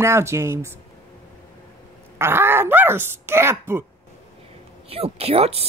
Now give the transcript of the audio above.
Now, James. Another skip! You can't.